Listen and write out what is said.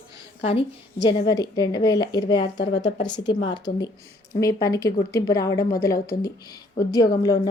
కానీ జనవరి 2026 తర్వాత పరిస్థితి మారుతుంది. మీ పనికి గుర్తింపు రావడం మొదలవుతుంది. ఉద్యోగంలో ఉన్న.